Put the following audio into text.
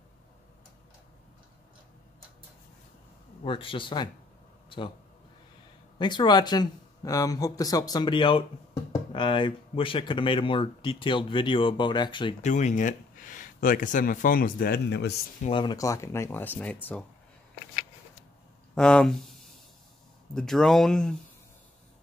Works just fine. So thanks for watching. Hope this helped somebody out. I wish I could have made a more detailed video about actually doing it. But like I said, my phone was dead and it was 11 o'clock at night last night, so the drone